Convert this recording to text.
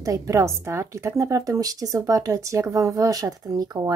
Tutaj prosta, czyli tak naprawdę musicie zobaczyć, jak Wam wyszedł ten Mikołaj.